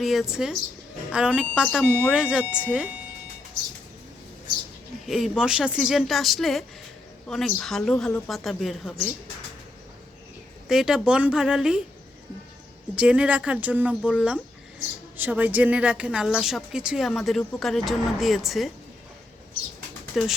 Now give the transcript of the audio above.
বেরিয়েছে আর অনেক পাতা মরে যাচ্ছে। এই বর্ষা সিজনটা আসলে অনেক ভালো ভালো পাতা বের হবে। তো এটা বনভাড়ালি জেনে রাখার জন্য বললাম, সবাই জেনে রাখেন, আল্লাহ সব কিছুই আমাদের উপকারের জন্য দিয়েছে। তো।